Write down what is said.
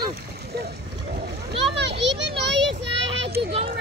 Mama, even though you said I had to go.